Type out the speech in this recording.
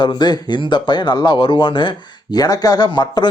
வந்து இந்த பையன் நல்லா வருவான்னு எனக்காக மற்ற.